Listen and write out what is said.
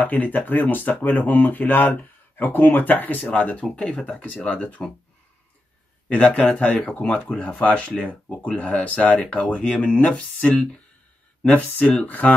لتقرير مستقبلهم من خلال حكومة تعكس إرادتهم. كيف تعكس إرادتهم إذا كانت هذه الحكومات كلها فاشلة وكلها سارقة وهي من نفس الخانة؟